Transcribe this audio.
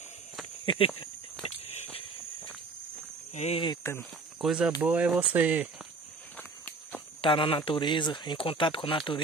Eita, coisa boa é você tá na natureza, em contato com a natureza.